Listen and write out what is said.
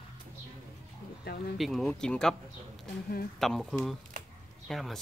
อีกเตาหนึ่ง ปิ้งหมูกินกับ ตำบักหุ่ง ตำบักหุ่ง ยามมื้อ